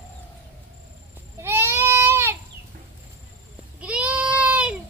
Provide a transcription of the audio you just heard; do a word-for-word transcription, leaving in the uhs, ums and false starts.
Red, green.